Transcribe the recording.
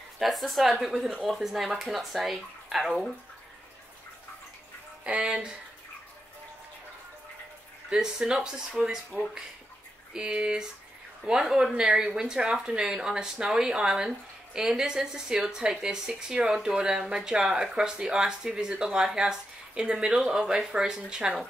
That's the side bit with an author's name I cannot say at all. And the synopsis for this book is: one ordinary winter afternoon on a snowy island, Anders and Cecile take their 6-year-old daughter Maja across the ice to visit the lighthouse in the middle of a frozen channel.